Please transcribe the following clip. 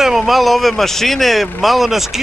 Malo ove mašine, malo nas.